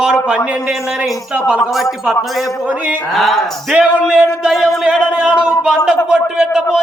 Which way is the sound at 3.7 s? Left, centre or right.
Centre.